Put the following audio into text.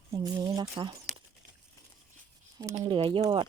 อย่างนี้นะคะ ให้มันเหลือยอด